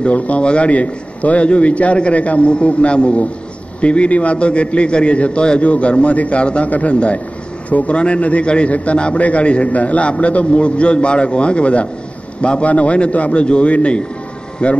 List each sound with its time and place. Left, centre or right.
0.0 s a man's voice: left